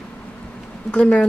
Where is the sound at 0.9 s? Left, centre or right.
Left.